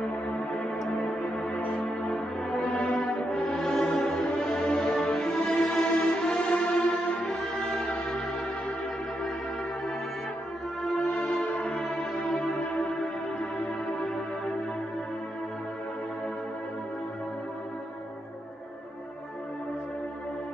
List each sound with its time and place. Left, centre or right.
0.5 s music: centre
1.8 s brass instrument: centre
11.1 s music: centre